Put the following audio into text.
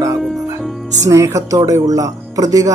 ഉണ്ടാകുന്നത്. സ്നേഹത്തോടെയുള്ള പ്രതികാര.